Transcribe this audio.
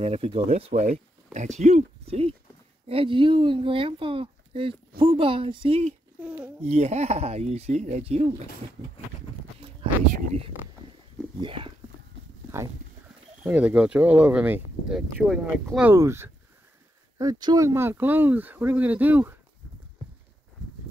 And if we go this way, that's you, see? That's you and Grandpa. There's Poohbah, see? Yeah, you see, that's you. Hi, sweetie. Yeah. Hi. Look at the goats, they're all over me. They're chewing my clothes. They're chewing my clothes. What are we going to do?